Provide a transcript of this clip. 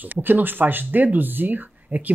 O que nos faz deduzir é que